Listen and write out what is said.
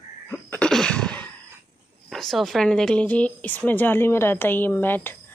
So friend देख लीजिए, इसमें जाली में रहता है ये मैट।